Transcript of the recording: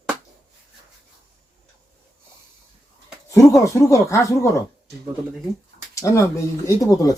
শুরু করো, শুরু করো, খাওয়া শুরু করো। বোতলে দেখি। না, এই তো বোতল আছে।